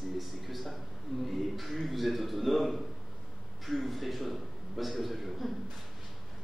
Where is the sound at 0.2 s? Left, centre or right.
Centre.